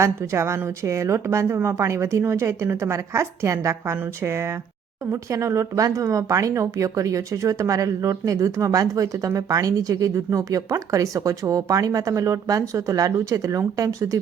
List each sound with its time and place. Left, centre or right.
0.0 s a woman's voice: right